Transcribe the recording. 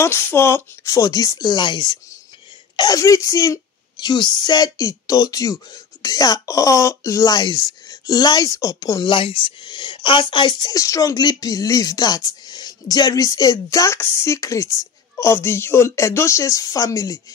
Not fall for these lies. Everything you said he told you, they are all lies, lies upon lies. As I still strongly believe that there is a dark secret of the Yul Edochie's family.